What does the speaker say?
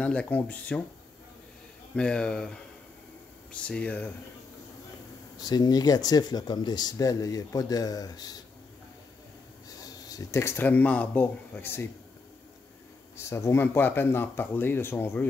De la combustion. Mais c'est négatif là, comme décibel. Il n'y a pas de. C'est extrêmement bas. Fait que ça vaut même pas la peine d'en parler là, si on veut.